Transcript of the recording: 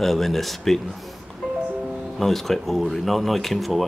When they split. Now it's quite old already. Now it came forward.